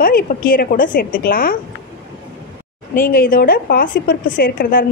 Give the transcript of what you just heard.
இப்போ கீரை கூட சேர்த்துக்கலாம். நீங்கள் இதோட பாசிப்பருப்பு சேர்க்கிறதா.